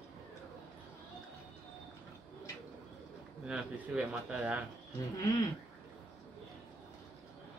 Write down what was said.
Nah, sisi wek mata ya.